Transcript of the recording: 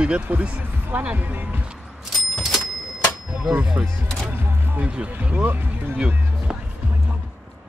You get for this? 100. Perfect. Thank you. Oh, thank you.